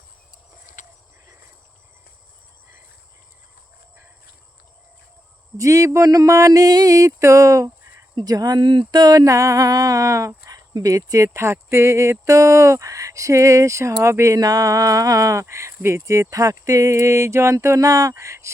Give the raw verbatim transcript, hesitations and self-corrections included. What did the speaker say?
জীবন মানেই তো যন্ত্রণা, বেঁচে থাকতে তো শেষ হবে না, বেঁচে থাকতে এই যন্ত্রণা।